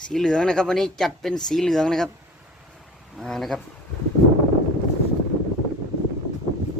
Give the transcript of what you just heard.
สีเหลืองนะครับ วันนี้จัดเป็นสีเหลืองนะครับ นะครับ